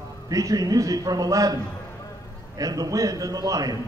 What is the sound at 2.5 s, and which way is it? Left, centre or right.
A man's voice, right.